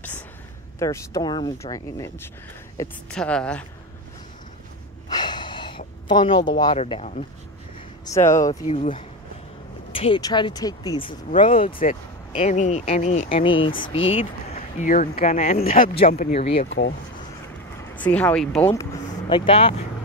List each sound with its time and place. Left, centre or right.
0.7 s a woman's voice: centre
5.1 s a sound: centre
6.0 s speech: centre
8.0 s speech: centre
8.7 s speech: left
16.6 s speech: left
17.9 s speech: centre